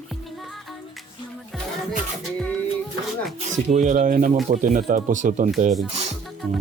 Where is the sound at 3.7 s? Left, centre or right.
Right.